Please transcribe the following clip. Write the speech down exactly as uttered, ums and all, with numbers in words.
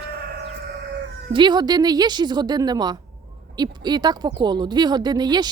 Дві години є, шість годин нема. І, і так по колу. Дві години є,